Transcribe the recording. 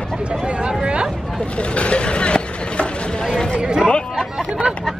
Come on.